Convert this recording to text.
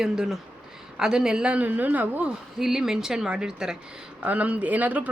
ಅದನ್ನೆಲ್ಲನೂ ನಾವು ಇಲ್ಲಿ ಮೆನ್ಷನ್ ಮಾಡಿರ್ತಾರೆ. ನಮ್ದು ಏನಾದರೂ.